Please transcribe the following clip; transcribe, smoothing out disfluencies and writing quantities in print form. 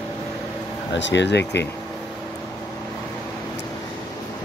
Así es de que.